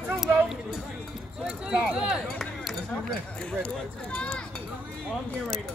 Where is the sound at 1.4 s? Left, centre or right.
Centre.